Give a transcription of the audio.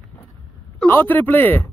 Ao triplé.